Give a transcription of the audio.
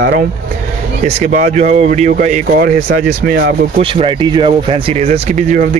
रहा हूँ। इसके बाद जो है वो वीडियो का एक और हिस्सा जिसमें आपको कुछ वैरायटी जो है वो फैंसी रेजर्स की भी जो है।